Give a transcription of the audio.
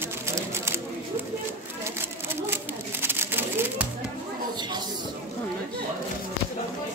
Oh, nice.